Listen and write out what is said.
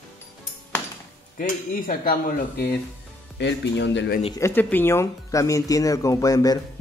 Ok, y sacamos lo que es el piñón del Bendix. Este piñón también tiene, como pueden ver,